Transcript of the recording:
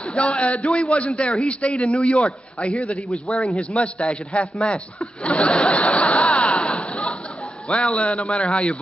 No, Dewey wasn't there. He stayed in New York. I hear that he was wearing his mustache at half-mast. Well, no matter how you